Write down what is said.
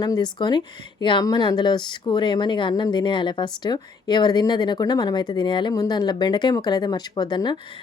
అన్నం తీసుకొని ఇక అమ్మని అందులో కూర ఏమని ఇక అన్నం తినేయాలి ఫస్ట్. ఎవరు తిన్నా తినకుండా మనమైతే తినేయాలి. ముందు అందులో బెండకాయ ముక్కలు అయితే మర్చిపోద్దన్న.